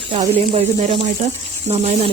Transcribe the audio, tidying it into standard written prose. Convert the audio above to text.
രാവിലെയും വൈകുന്നേരമായിട്ട് നന്നായി.